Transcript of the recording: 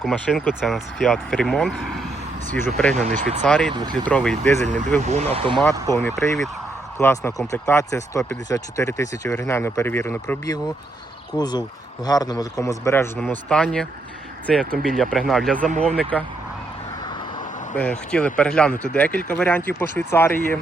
Машинку, це у нас Fiat Freemont, свіжопригнаний Швейцарії, двохлітровий дизельний двигун, автомат, повний привід, класна комплектація, 154 тисячі оригінально перевірено пробігу, кузов в гарному такому збереженому стані. Цей автомобіль я пригнав для замовника. Хотіли переглянути декілька варіантів по Швейцарії.